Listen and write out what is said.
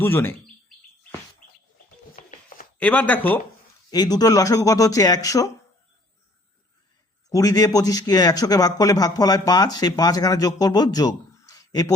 দুজনে। এবার দেখো, এই দুটোর লসাগু কত হচ্ছে? 100। 20 দিয়ে 25কে 100কে ভাগ করলে ভাগফল হয় 5, সেই 5 এখানে যোগ করবো, যোগ এই।